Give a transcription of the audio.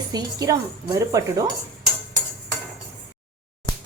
சீக்கிரம் வறுபட்டுடும்.